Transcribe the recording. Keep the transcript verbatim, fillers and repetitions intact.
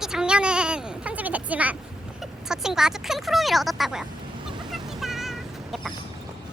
이 장면은 편집이 됐지만 저 친구 아주 큰 쿠로미를 얻었다고요. 행복합니다. 겠다.